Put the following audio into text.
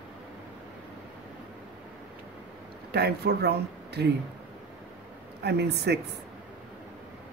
Time for round 3. I mean 6.